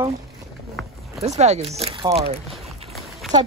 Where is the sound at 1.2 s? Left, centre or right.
Right.